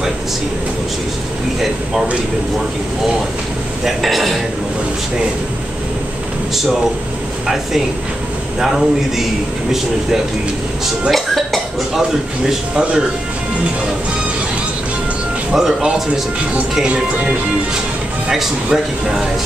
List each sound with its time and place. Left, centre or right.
3.8 s a man's voice: centre
8.5 s speech: centre
11.1 s dishes: centre
12.0 s speech: centre
15.5 s speech: centre
16.7 s speech: centre
18.7 s speech: centre